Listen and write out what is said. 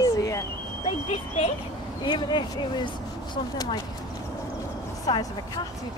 See it. Like this big? Even if it was something like the size of a cat, you'd